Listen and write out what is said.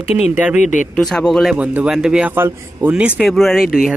Interview ডেটটো চাব গ'লে বন্ধু বান্ধৱীসকল, 19 ফেব্ৰুৱাৰী দুই।